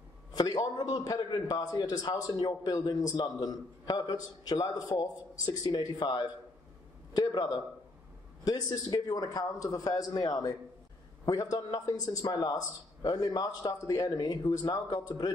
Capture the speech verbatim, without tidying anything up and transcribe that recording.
For the Honourable Peregrine Barty at his house in York Buildings, London. Hercot, July the fourth, sixteen eighty-five. Dear Brother, this is to give you an account of affairs in the army. We have done nothing since my last, only marched after the enemy, who is now got to Bridge.